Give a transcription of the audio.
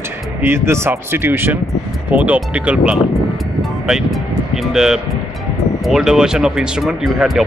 Is the substitution for the optical plummet, right? In the older version of instrument, you had the